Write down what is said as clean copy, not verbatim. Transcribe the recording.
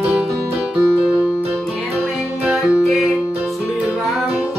Ngelingake sliramu.